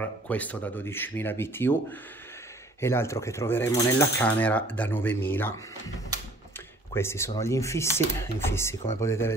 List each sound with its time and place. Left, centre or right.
0.0 s speech: centre
6.9 s speech: centre